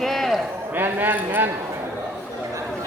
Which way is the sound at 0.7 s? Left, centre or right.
Right.